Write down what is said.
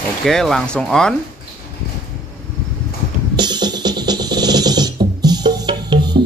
Oke, langsung on.